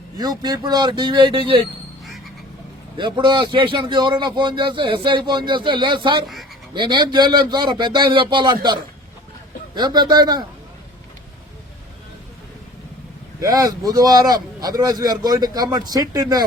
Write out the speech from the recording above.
You people are deviating it. ఎప్పుడు ఆ స్టేషన్కి ఎవరైనా ఫోన్ చేస్తే, ఎస్ఐ ఫోన్ చేస్తే, లేదు సార్, మేమేం చేయలేం సార్, పెద్ద ఆయన చెప్పాలంటారు. ఏం పెద్ద ఆయన? ఎస్, బుధవారం. Otherwise we are going to come and sit in.